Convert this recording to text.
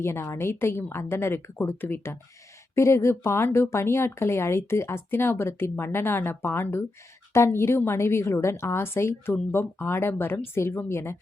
என அனைத்தையும் அந்தணருக்கு கொடுத்துவிட்டான். பிறகு பாண்டு பணியாட்களை அழைத்து அஸ்தினாபுரத்தின் மன்னனான பாண்டு தன் இரு மனைவிகளுடன் ஆசை, துன்பம், ஆடம்பரம், செல்வம் என